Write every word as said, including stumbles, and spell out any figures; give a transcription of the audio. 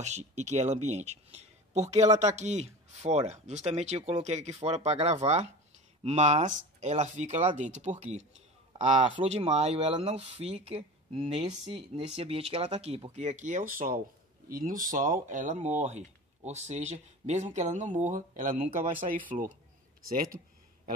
E que ela ambiente. Porque ela tá aqui fora. Justamente eu coloquei aqui fora para gravar, mas ela fica lá dentro. Por quê? A flor de maio, ela não fica nesse, nesse ambiente que ela tá aqui, porque aqui é o sol. E no sol ela morre. Ou seja, mesmo que ela não morra, ela nunca vai sair flor, certo?